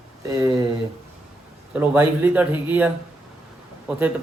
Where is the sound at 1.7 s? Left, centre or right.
Centre.